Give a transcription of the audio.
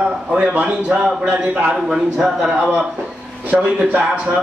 अब यहाँ भनिन्छ बुढा नेताहरू भनिन्छ, तर अब सबैको चाह छ।